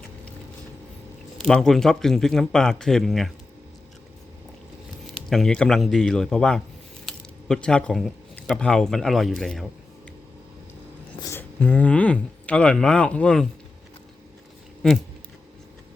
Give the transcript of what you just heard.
บางคนชอบกินพริกน้ำปลาเค็มไง อย่างนี้กำลังดีเลย เพราะว่า รสชาติของกะเพรามันอร่อยอยู่แล้ว อร่อยมากทุกคน